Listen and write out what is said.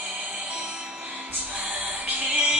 Semakin.